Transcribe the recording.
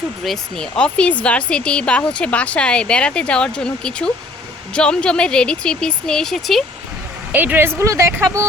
Dress নিয়ে office, varsity বা হচ্ছে বাসায় বেড়াতে যাওয়ার জন্য কিছু জমজমের ready three piece নিয়ে এসেছি। এই ড্রেসগুলো দেখাবো।